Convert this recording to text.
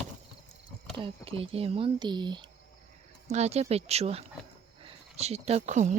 Raws kev ces muab ntis nqa coj pem tsuav, tsis tau khoom.